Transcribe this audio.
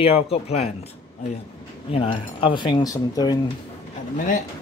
I've got planned. You know, other things I'm doing at the minute.